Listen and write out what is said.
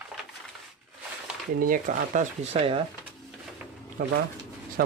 Ininya ke atas bisa ya. Apa?